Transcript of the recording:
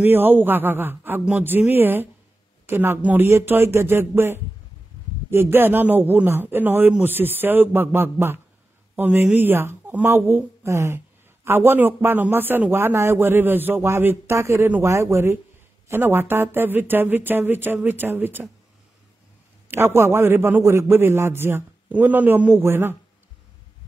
Ọ wu ghaghagha, agbọn dinmwi ẹn, ke ne agbọn rhie etọ igẹdẹgbẹ. Vbe girl na ne ọ wu na, vbene ọ re mose sẹ ọre gbagbagba, ọ mwẹ emwi ya, ọ ma wu. Awọ ni ọkpa ne ọ ma sẹ ne uwa na ẹwẹrre vbe ẹzọ, wa vbe ta kherhe ne uwa ẹwẹrre, ẹna wa ta every time, every time, every time, every time, every time. Akhuẹ wa vbe rre ba ne u werriegbe vbe ladian, iwinna ọnii ọ mu uwẹ na.